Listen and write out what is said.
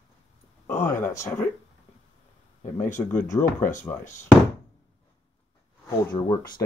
Oh, that's heavy. It makes a good drill press vise. Hold your work steady.